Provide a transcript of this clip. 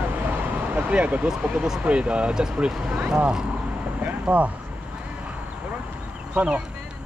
Luckily I got those portable spray, the jet spray. Ah. Ah. 看哦。